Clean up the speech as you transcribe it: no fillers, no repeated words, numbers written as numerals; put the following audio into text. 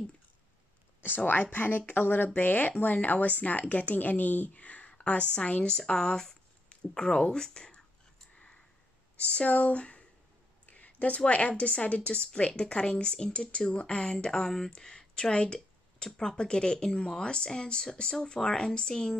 So I panicked a little bit when I was not getting any signs of growth. So that's why I've decided to split the cuttings into two and tried to propagate it in moss. And so far I'm seeing